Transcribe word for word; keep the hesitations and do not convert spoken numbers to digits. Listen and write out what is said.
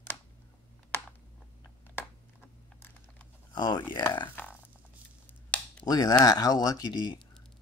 Oh, yeah. Look at that. How lucky do you...